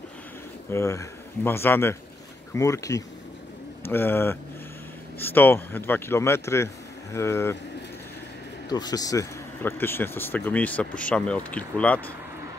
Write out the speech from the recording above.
Mazane chmurki. 102 km. Tu wszyscy praktycznie to z tego miejsca puszczamy od kilku lat.